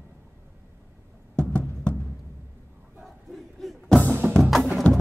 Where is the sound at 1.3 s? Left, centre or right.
Centre.